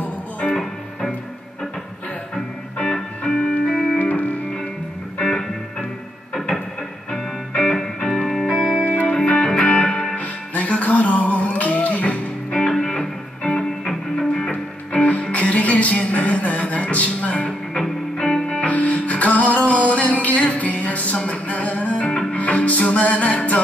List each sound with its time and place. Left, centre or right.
0.0 s music: left
2.8 s music: centre
3.7 s music: centre
4.0 s music: left
5.2 s music: centre
7.1 s music: centre
10.1 s music: left
12.4 s music: centre
14.9 s music: left
17.5 s music: centre
18.7 s music: left